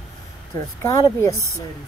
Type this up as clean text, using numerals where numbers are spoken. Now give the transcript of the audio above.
There's got to be a...